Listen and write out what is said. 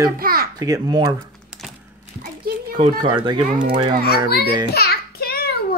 To get more code cards. I give them away on there every day. Pack too.